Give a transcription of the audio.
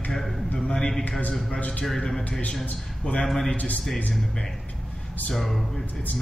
The money because of budgetary limitations, well, that money just stays in the bank. So it's